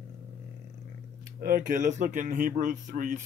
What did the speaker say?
Okay, let's look in Hebrews 3.